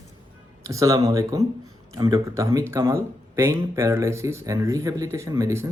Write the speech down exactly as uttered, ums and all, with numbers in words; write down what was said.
আসসালামু আলাইকুম, আমি doctor Tahmid Kamal, pain, paralysis and rehabilitation medicine.